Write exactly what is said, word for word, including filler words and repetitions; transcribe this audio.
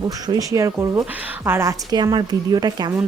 অবশ্যই শেয়ার করব। আর আজকে আমার ভিডিওটা কেমন।